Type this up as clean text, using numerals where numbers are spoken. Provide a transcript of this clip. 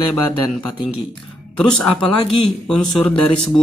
Lebar dan 4 tinggi. Terus apalagi unsur dari sebuah